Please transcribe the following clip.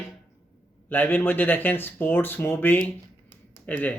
লাইভের মধ্যে দেখেন স্পোর্টস, মুভি, এই যে।